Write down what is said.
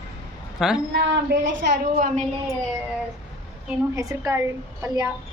ಹಾಂ. ಅನ್ನ, ಬೇಳೆ ಸಾರು, ಆಮೇಲೆ ಏನು ಹೆಸರು ಕಾಳು ಪಲ್ಯ.